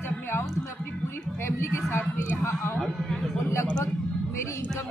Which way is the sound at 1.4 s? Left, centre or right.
Left.